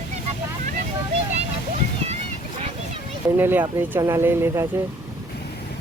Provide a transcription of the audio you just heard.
Finally આપણે ચણા લઈ લીધા છે.